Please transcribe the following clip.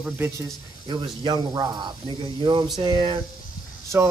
Bitches. It was Young Rob, nigga. You know what I'm saying? So.